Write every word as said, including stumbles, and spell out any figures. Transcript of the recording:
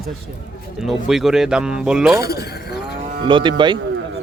নব্বই করে দাম বললো লতিফ ভাই।